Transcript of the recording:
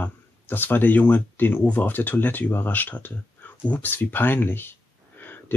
Das war der Junge, den Ove auf der Toilette überrascht hatte. Ups, wie peinlich. Der